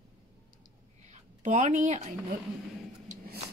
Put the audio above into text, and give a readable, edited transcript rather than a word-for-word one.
Bonnie, I know.